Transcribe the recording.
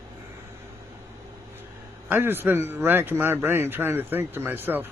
I've just been racking my brain trying to think to myself,